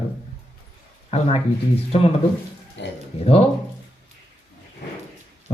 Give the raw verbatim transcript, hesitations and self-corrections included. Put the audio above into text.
అలా నాకు ఇటు ఇష్టం ఉండదు, ఏదో.